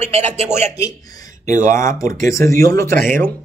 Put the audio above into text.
Primera que voy aquí. Le digo, ah, porque ese Dios lo trajeron.